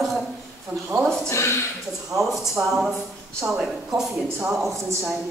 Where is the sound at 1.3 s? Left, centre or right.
Left.